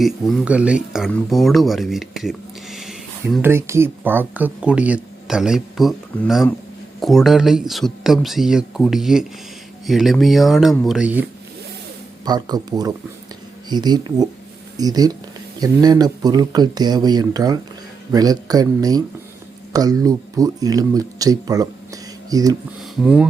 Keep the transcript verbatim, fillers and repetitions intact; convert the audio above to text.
உங்களை அன்போடு வரவேற்கிறேன். இன்றைக்கு பார்க்கக்கூடிய தலைப்பு, நாம் குடலை சுத்தம் செய்யக்கூடிய எளிமையான முறையில் பார்க்க போகிறோம். இதில் இதில் என்னென்ன பொருட்கள் தேவை என்றால், விளக்கெண்ணெய், கல்லுப்பு, எலுமிச்சை பழம். இதில் மூன்று.